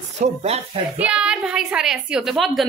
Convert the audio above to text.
So bad. यार भाई सारे ऐसे होते हैं, बहुत गंदे।